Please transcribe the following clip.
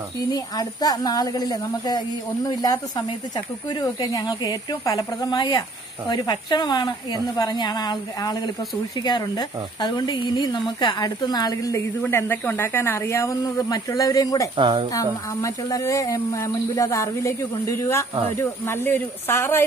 ഇനി അടുത്ത നാളുകളിൽ നമുക്ക് ഈ ഒന്നുമില്ലാത്ത സമയത്ത് ചക്കക്കുരുവൊക്കെ ഞങ്ങൾക്ക് ഏറ്റവും ഫലപ്രദമായ ഒരു ഭക്ഷണമാണ് എന്ന് പറഞ്ഞാണ് ആളുകൾ ഇപ്പൊ സൂക്ഷിക്കാറുണ്ട്. അതുകൊണ്ട് ഇനി നമുക്ക് അടുത്ത നാളുകളിൽ ഇതുകൊണ്ട് എന്തൊക്കെ ഉണ്ടാക്കാൻ അറിയാവുന്നത് മറ്റുള്ളവരെയും കൂടെ മറ്റുള്ളവരെ മുൻപിൽ അത് അറിവിലേക്ക് കൊണ്ടുവരിക. ഒരു നല്ലൊരു സാറായി.